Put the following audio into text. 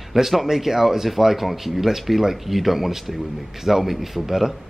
Let's not make it out as if I can't keep you. Let's be like, you don't want to stay with me, because that will make me feel better.